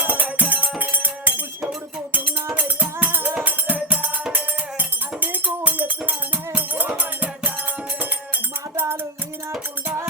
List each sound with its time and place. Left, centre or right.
0.0 s music: centre
8.7 s music: right